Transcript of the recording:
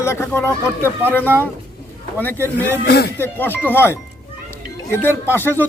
লেখাপড়া করতে পারে না, অনেকের মেয়ে বিয়ে দিতে কষ্ট হয়, এদের পাশে যদি।